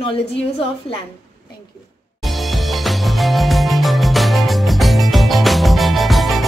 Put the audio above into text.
Technology use of land. Thank you.